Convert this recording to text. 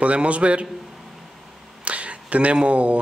Podemos ver, tenemos